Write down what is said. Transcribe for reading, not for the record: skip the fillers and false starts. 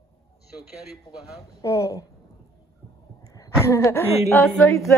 Se eu quero ir pro barraco? É. Que Ó, sorrisão.